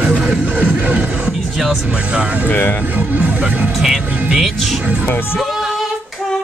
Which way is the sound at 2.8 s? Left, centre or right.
Right.